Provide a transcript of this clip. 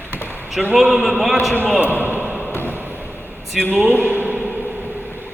Чергове ми бачимо ціну.